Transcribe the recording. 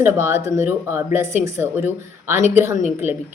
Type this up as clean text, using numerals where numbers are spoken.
ഭാഗത്തു നിന്നൊരു ബ്ലെസ്സിങ്സ്, ഒരു അനുഗ്രഹം നിങ്ങൾക്ക് ലഭിക്കും.